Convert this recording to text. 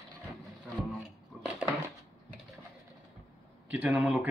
Ahorita no lo puedo sacar. Aquí tenemos lo que